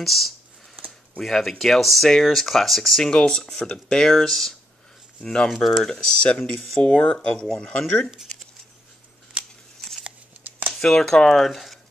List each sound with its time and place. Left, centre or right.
0.0 s speech: centre
4.1 s speech: centre
9.4 s scissors: right
9.8 s a sound: centre
10.7 s speech: centre
11.4 s speech: centre